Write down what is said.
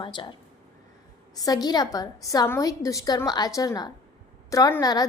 સમાચાર. સગીરા પર સામૂહિક દુષ્કર્મ આચરનાર ત્રણ નરા.